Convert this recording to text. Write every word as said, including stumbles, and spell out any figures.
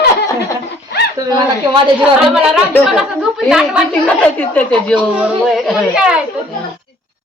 तुम्ही म्हणा की माझ्या जीवावर. आम्हाला राजू असं झोपून हे किती नटायची त्याच्या जीवावर होय. काय तर.